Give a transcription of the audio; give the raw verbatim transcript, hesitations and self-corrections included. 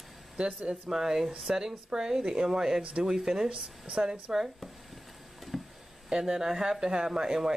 This is my setting spray, the N Y X Dewy Finish Setting Spray. And then I have to have my N Y